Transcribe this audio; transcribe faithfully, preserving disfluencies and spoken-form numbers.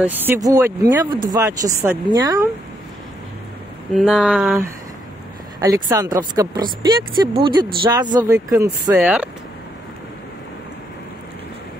Сегодня в два часа дня на Александровском проспекте будет джазовый концерт.